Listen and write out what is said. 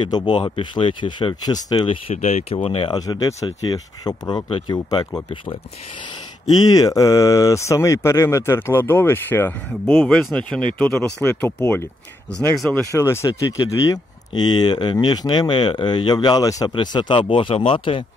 До Бога пішли, чи ще в чистилищі деякі вони, а жиди — це ті, що прокляті, у пекло пішли. І самий периметр кладовища був визначений, тут росли тополі. З них залишилися тільки дві, і між ними являлася Пресвята Божа Мати.